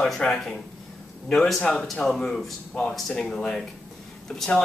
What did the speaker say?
Tracking. Notice how the patella moves while extending the leg. The patella